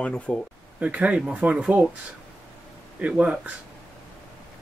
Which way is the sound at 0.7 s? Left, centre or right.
Centre.